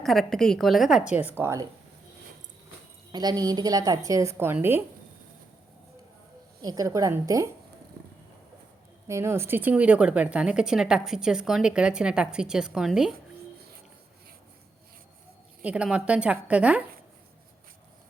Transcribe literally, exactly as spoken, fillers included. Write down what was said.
కరెక్ట్గా ఈక్వల్గా కట్ చేసుకోవాలి. ఇలా నీట్గా ఇలా కట్ చేసుకోండి. ఇక్కడ కూడా అంతే. నేను స్టిచ్చింగ్ వీడియో కూడా పెడతాను. ఇక్కడ చిన్న టక్స్ ఇచ్చేసుకోండి, ఇక్కడ చిన్న టక్స్ ఇచ్చేసుకోండి. ఇక్కడ మొత్తం చక్కగా.